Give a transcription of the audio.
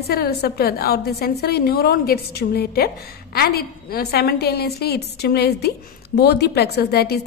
Sensory receptor or the sensory neuron gets stimulated, and it simultaneously it stimulates the both the plexus, that is